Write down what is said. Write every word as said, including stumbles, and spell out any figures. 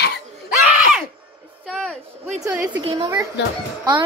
Ah! Sus. Wait, so is the game over? No. Um.